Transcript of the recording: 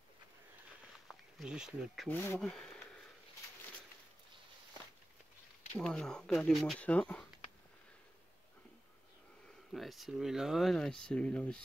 Juste le tour. Voilà, regardez-moi ça. Il reste celui-là, il reste celui-là aussi.